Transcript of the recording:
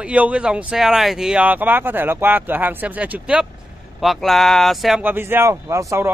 Yêu cái dòng xe này thì các bác có thể là qua cửa hàng xem xe trực tiếp hoặc là xem qua video và sau đó.